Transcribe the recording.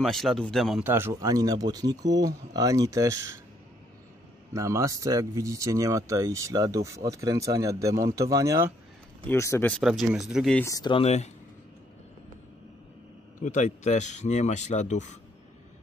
Ma śladów demontażu ani na błotniku, ani też na masce. Jak widzicie, nie ma tutaj śladów odkręcania, demontowania. I już sobie sprawdzimy z drugiej strony. Tutaj też nie ma śladów.